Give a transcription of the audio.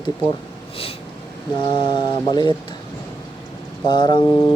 24 na maliit. Parang